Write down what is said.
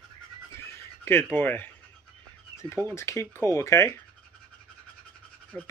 Good boy. It's important to keep cool, okay?